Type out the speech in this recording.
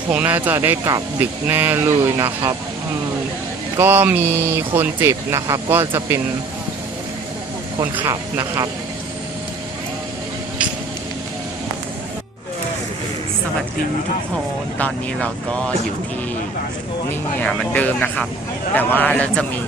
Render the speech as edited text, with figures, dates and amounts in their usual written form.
คงน่าจะได้กลับดึกแน่เลยนะครับ ก็มีคนเจ็บนะครับ ก็จะเป็น คนขับนะครับ สวัสดีทุกคนตอนนี้เราก็อยู่ที่ นี่เหมือนเดิมนะครับ แต่ว่าเราจะมี